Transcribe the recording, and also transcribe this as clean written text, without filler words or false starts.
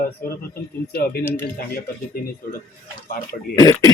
सर्वप्रथम तुमचं अभिनंदन, चांगल्या पद्धतीने सोडत पार पडली आहे.